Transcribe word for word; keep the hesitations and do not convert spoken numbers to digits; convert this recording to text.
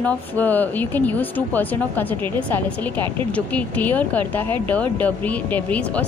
Of you can use two percent of concentrated salicylic acid, जो कि clear करता है dirt, debris debris और।